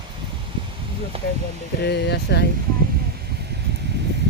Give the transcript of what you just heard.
तर असं आहे.